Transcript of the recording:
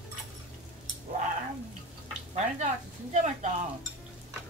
와, 마늘장아찌 진짜 맛있다.